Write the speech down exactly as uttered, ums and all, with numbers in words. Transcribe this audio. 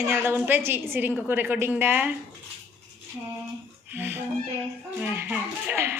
Nyel tabun pe ci siring ko recording dah. ᱦᱮᱸ, ᱧᱮᱞ ᱛᱟᱵᱚᱱ ᱯᱮ।